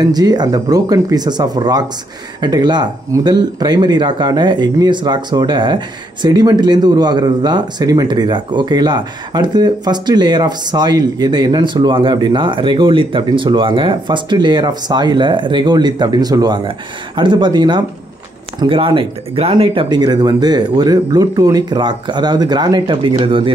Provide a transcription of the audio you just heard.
உடஞ்சி அந்த broken pieces of rocks, ரைட்டுங்களா? முதல் பிரைமரி ராக்கான இக்னியஸ் ராக்ஸோட செடிமெண்ட்லேருந்து உருவாகிறது தான் செடிமெண்டரி ராக். ஓகேங்களா? அடுத்து first layer of soil எதை என்னன்னு சொல்லுவாங்க அப்படின்னா ரெகோலித் அப்படின்னு சொல்லுவாங்க. First layer of சாயிலை ரெகோலித் அப்படின்னு சொல்லுவாங்க. அடுத்து பார்த்தீங்கன்னா கிரானைட். கிரானைட் அப்படிங்கிறது வந்து ஒரு ப்ளூட்டோனிக் ராக். அதாவது கிரானைட் அப்படிங்கிறது வந்து